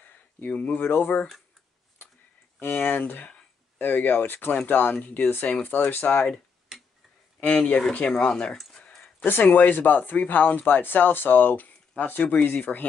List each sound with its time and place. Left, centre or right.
0.0 s speech: left
2.6 s speech: left
7.3 s speech: left
8.1 s speech: centre
9.2 s speech: left